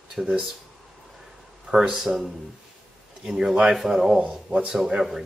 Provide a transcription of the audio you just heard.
to this person in your life at all whatsoever.